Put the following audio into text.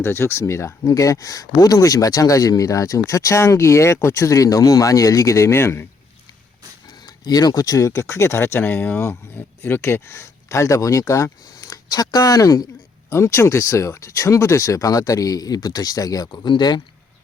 더 적습니다. 그러니까 모든 것이 마찬가지입니다. 지금 초창기에 고추들이 너무 많이 열리게 되면 이런 고추 이렇게 크게 달았잖아요. 이렇게 달다 보니까 착과는 엄청 됐어요. 전부 됐어요. 방아다리부터 시작해갖고. 근데